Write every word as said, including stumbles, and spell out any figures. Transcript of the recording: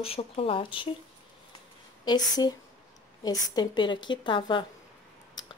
O chocolate. Esse, esse tempero aqui tava.